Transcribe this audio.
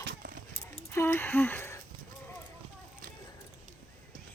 Ha ha.